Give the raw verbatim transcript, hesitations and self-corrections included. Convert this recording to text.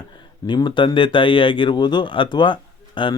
ನಿಮ್ಮ ತಂದೆ ತಾಯಿ ಆಗಿರ್ಬೋದು ಅಥವಾ.